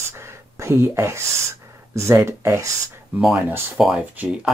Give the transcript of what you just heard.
PSZS minus 5GA.